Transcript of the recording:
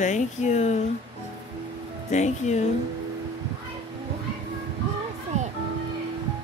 Thank you. Thank you.